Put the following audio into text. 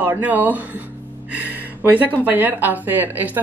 No. Vais a acompañar a hacer esta.